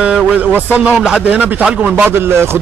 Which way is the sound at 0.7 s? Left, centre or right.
Centre.